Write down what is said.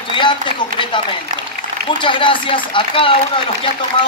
Estudiantes concretamente. Muchas gracias a cada uno de los que ha tomado.